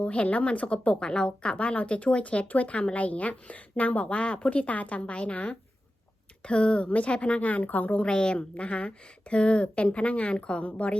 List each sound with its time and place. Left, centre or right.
0.0 s speech: left
8.0 s a woman's voice: left